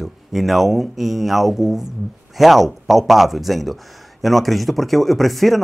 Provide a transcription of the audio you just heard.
E não em algo real, palpável, dizendo: eu não acredito porque eu prefiro não.